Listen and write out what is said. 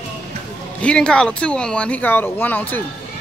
He didn't call a 2-on-1. He called a 1-on-2.